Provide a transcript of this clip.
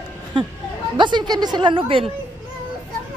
Basin kini sila Lubel.